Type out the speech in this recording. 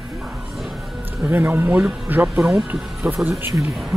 Tá vendo? É um molho já pronto para fazer chili.